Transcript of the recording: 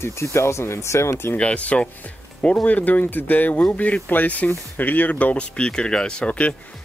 2017, guys. So what we're doing today, we'll be replacing rear door speaker, guys, okay?